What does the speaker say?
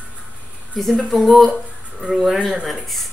Yo siempre pongo rubor en la nariz.